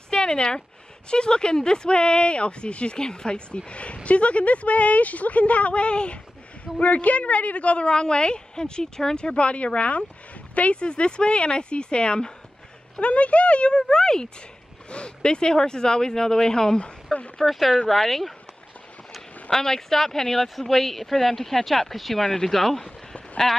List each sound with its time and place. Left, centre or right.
0.1 s a sound: left
1.1 s a woman's voice: left
17.4 s speech: centre
19.5 s speech: centre
22.8 s a sound: left
23.4 s speech: centre